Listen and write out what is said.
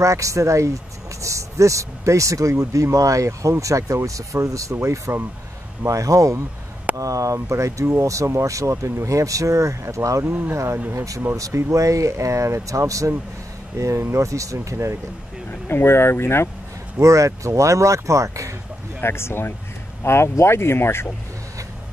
Tracks that this basically would be my home track, though it's the furthest away from my home. But I do also marshal up in New Hampshire at Loudon, New Hampshire Motor Speedway, and at Thompson in northeastern Connecticut. And where are we now? We're at Lime Rock Park. Excellent. Why do you marshal?